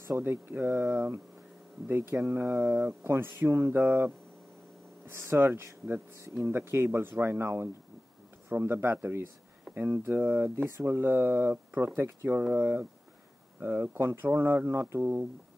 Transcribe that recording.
So they can consume the surge that's in the cables right now and from the batteries, and this will protect your controller not to